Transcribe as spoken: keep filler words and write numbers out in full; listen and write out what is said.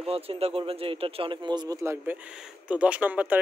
চিন্তা করবেন যে এটার চেয়ে অনেক মজবুত লাগবে। তো দশ নম্বর তার।